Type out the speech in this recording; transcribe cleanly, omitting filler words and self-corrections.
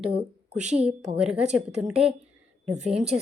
ఖుషి పొగరుగా చెబుతుంటే నువ్వేం చేస్తావు?